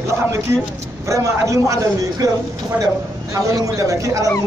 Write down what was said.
Nga xam ne kii vraiment ak li mu àndal nii, këram ku fa dem am na nu muy demee, kii alal.